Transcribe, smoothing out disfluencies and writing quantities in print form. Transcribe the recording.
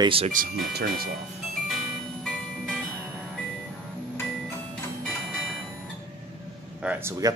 Basics. I'm going to turn this off. Alright, so we got